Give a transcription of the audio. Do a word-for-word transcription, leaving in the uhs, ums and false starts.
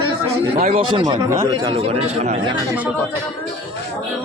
ভাই বসেন ভাই, হ্যাঁ? ভিডিও চালু করেন, সামনে যান, আমি একটু কথা বলি।